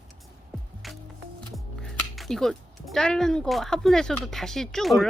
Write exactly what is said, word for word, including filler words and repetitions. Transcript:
이거 자른 거 화분에서도 다시 쭉 올라.